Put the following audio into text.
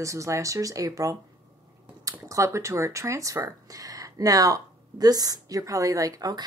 This was last year's April Club Couture transfer. Now, this, you're probably like, okay.